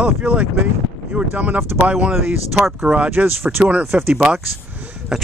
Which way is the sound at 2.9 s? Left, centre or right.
Centre.